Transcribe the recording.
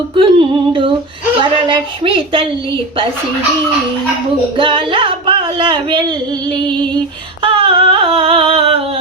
కుందు వరలక్ష్మి తల్లి పసిడి బుగ్గల పాల వెళ్ళి. ఆ.